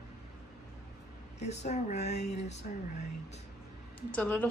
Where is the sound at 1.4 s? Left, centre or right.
Left.